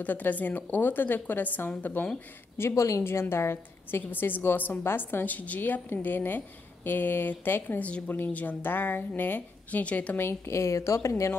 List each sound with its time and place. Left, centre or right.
0.0 s speech: left
2.7 s a woman's voice: left
3.0 s a woman's voice: left
4.1 s a woman's voice: left
5.2 s speech: left
8.6 s speech: left
10.1 s a woman's voice: left
10.5 s a woman's voice: left